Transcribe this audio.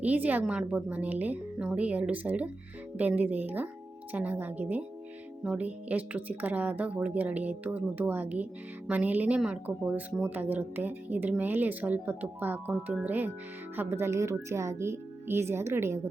ಈಸಿಯಾಗಿ ಮಾಡ್ಬೋದು ಮನೆಯಲ್ಲಿ. ನೋಡಿ, ಎರಡು ಸೈಡ್ ಬೆಂದಿದೆ, ಈಗ ಚೆನ್ನಾಗಾಗಿದೆ. ನೋಡಿ, ಎಷ್ಟು ರುಚಿಕರವಾದ ಹೋಳಿಗೆ ರೆಡಿ ಆಯಿತು. ಮೃದುವಾಗಿ ಮನೆಯಲ್ಲೇ ಮಾಡ್ಕೋಬೋದು, ಸ್ಮೂತಾಗಿರುತ್ತೆ. ಇದ್ರ ಮೇಲೆ ಸ್ವಲ್ಪ ತುಪ್ಪ ಹಾಕ್ಕೊಂಡು ತಿಂದರೆ ಹಬ್ಬದಲ್ಲಿ ರುಚಿಯಾಗಿ ಈಸಿಯಾಗಿ ರೆಡಿಯಾಗುತ್ತೆ.